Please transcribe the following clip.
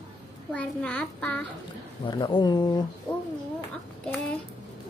Warna apa? Warna ungu. Ungu, oke.